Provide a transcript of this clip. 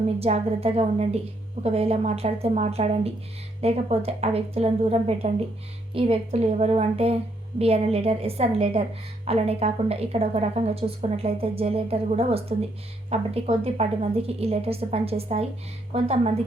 మీరు జాగ్రత్తగా ఉండండి. ఒకవేళ మాట్లాడితే మాట్లాడండి, లేకపోతే ఆ వ్యక్తులను దూరం పెట్టండి. ఈ వ్యక్తులు ఎవరు అంటే బి అనే లెటర్, ఎస్ అనే లెటర్, అలానే కాకుండా ఇక్కడ ఒక రకంగా చూసుకున్నట్లయితే జే లెటర్ కూడా వస్తుంది. కాబట్టి కొద్దిపాటి మందికి ఈ లెటర్స్ పనిచేస్తాయి, కొంతమందికి.